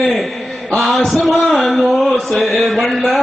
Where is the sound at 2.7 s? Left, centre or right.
Centre.